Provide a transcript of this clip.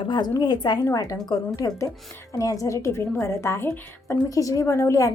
भाजून घ्यायचं आहे आणि वाटण करून ठेवते आणि यांच्यासाठी टिफिन भरत आहे. पण मी खिचडी बनवली आणि.